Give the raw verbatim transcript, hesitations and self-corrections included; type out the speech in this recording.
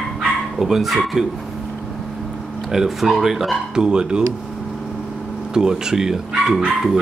Open circuit at a flow rate of two will do, two or three, uh, two, two.